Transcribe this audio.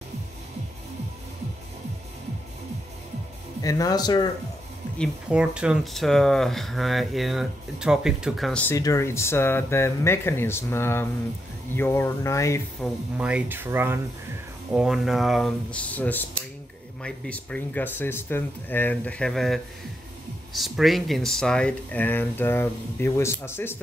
Another important topic to consider is the mechanism. Your knife might run on spring, might be spring assistant and have a spring inside and be with assistance.